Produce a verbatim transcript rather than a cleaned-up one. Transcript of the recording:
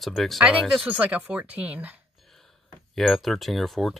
It's a big size. I think this was like a fourteen. Yeah, thirteen or fourteen.